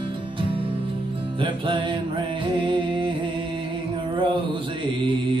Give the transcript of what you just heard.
They're playing Ring a Rosie.